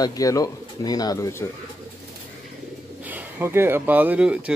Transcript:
ആക്കിയാലോ എന്നിങ്ങനെ ആലോചിച്ചത്. ഓക്കെ, അപ്പോൾ അതൊരു.